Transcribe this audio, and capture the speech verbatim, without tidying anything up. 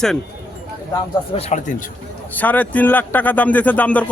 দাম চাচ্ছে ভাই সাড়ে তিনশো। সাড়ে তিন লাখ টাকা দাম দিয়েছে, দাম দর।